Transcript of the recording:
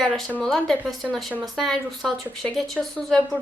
Diğer aşama olan depresyon aşamasına, yani ruhsal çöküşe geçiyorsunuz ve burada